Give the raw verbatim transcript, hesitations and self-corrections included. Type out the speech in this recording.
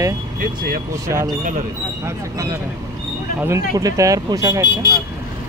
हेच आहे, या पोशाखाचे कलर आहे. अजून कुठले तयार पोशाख आहेत का?